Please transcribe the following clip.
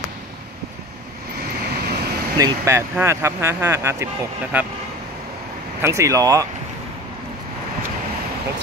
185/55 R16 นะครับ ทั้ง 4 ล้อ